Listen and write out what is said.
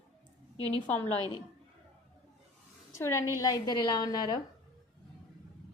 యూనిఫామ్లో ఇది. చూడండి, ఇలా ఇద్దరు ఎలా ఉన్నారు.